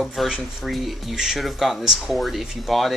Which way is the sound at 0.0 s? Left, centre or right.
Centre.